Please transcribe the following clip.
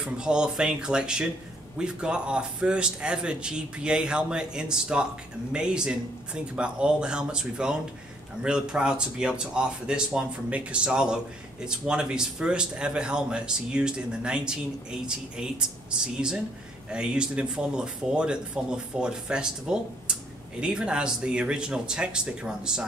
From Hall of Fame collection, we've got our first ever GPA helmet in stock. Amazing. Think about all the helmets we've owned. I'm really proud to be able to offer this one from Mika Salo. It's one of his first ever helmets he used in the 1988 season. He used it in Formula Ford at the Formula Ford Festival. It even has the original text sticker on the side.